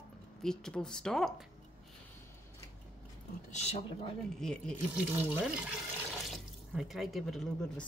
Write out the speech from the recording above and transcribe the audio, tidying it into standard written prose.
Vegetable stock. I'll just shove it right in. Yeah, empty it all in. Okay, give it a little bit of a